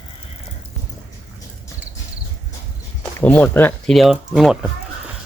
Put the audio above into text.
ผมหมดแล้วนะทีเดียวไม่หมด